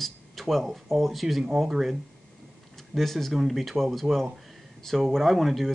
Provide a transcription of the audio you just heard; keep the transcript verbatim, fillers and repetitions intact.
twelve. All it's using all grid. This is going to be twelve as well. So what I want to do